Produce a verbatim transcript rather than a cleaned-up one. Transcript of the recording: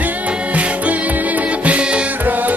Не выбирай.